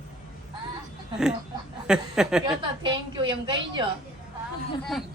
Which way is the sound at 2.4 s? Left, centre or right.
Centre.